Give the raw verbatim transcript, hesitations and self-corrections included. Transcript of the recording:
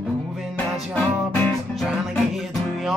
Moving at your pace, I'm trying to get to your.